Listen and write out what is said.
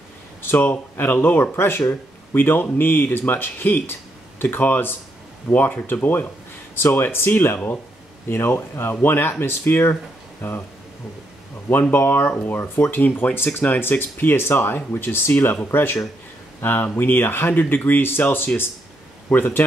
So at a lower pressure, we don't need as much heat to cause water to boil. So at sea level, 1 atmosphere, 1 bar, or 14.696 psi, which is sea level pressure, we need 100 degrees Celsius worth of